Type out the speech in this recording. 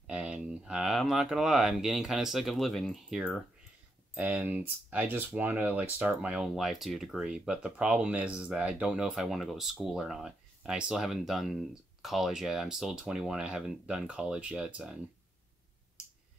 And I'm not gonna lie, I'm getting kind of sick of living here. And I just want to like start my own life to a degree. But the problem is that I don't know if I want to go to school or not. I still haven't done college yet. I'm still 21. I haven't done college yet. And